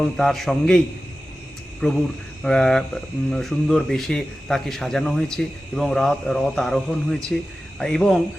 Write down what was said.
তার সঙ্গেই প্রভুর সুন্দর বেশে তাকে সাজানো হয়েছে এবং রথ আরোহণ হয়েছে এবং।